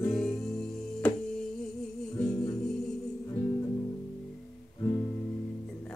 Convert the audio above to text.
And